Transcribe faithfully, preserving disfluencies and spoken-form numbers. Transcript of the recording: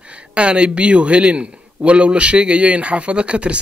aanay biyuhu helin, walow la sheegayo in xaafado ka tirsan.